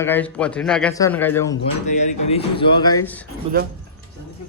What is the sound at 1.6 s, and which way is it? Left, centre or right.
Speech, left.